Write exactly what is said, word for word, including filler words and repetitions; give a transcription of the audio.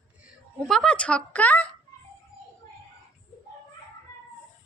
ও বাবা, ছক্কা।